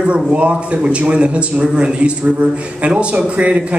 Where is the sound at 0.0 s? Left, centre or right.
Right.